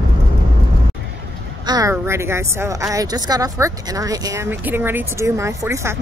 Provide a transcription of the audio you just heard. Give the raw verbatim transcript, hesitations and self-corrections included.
Alrighty guys, so I just got off work and I am getting ready to do my forty-five